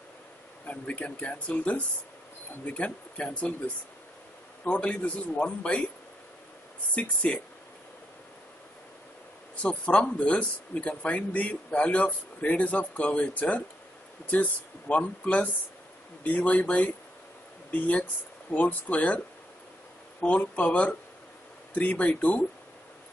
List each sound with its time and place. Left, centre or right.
0.7 s speech: left
7.0 s speech: left
9.6 s speech: centre